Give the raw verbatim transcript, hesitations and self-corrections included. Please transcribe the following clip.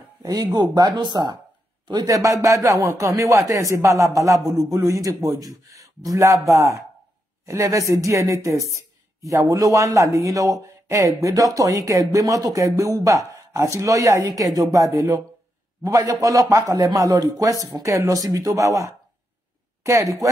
Ẹ̀yin gò gbádùn sà, torí tẹ́ bá gbádùn àwọn nǹkan mi wà tẹ́ ẹ̀ ń ṣe bálabàlà bòlòbòlò yín ti pọ̀ jù. Bùlábà ẹlẹ́fẹ́ ṣe D N A test, ìyàwó ló wá ń là lẹ́yìn lọ́wọ́. Ẹ gbé dókítà yín, kẹ́ ẹ gbé mọ́tò, kẹ́ ẹ gbé Uber àti lọ́ọ̀yà yín, kẹ́ ẹ jọ gbàbẹ̀ lọ. Bó bá jẹ́ pé ọlọ́pàá kan lẹ máa lọ request fún, kẹ́ ẹ lọ síbi tó bá wà, kẹ́ ẹ request.